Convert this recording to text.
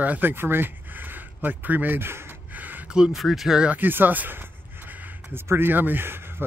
I think for me, like pre-made gluten-free teriyaki sauce is pretty yummy.